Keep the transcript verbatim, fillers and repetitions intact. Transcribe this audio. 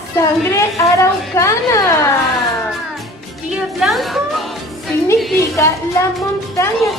Sangre araucana. Y el blanco significa la montaña.